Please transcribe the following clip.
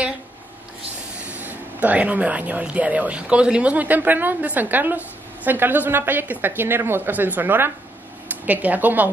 Todavía no me baño el día de hoy. Como salimos muy temprano de San Carlos. San Carlos es una playa que está aquí en Hermosillo, o sea, en Sonora, que queda como a